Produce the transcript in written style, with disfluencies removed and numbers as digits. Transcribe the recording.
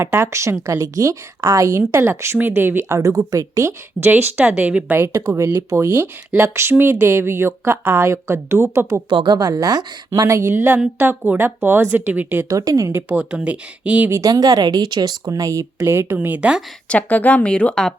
కటాక్షం కలిగి ఆ ఇంట లక్ష్మీదేవి అడుగుపెట్టి జ్యేష్ఠాదేవి బయటకు వెళ్ళిపోయి లక్ష్మీదేవి యొక్క ఆ యొక్క ధూపపు పొగ వల్ల మన ఇల్లంతా కూడా పాజిటివిటీతోటి నిండిపోతుంది. ఈ విధంగా రెడీ చేసుకున్న ఈ ప్లేటు మీద చక్కగా మీరు ఆ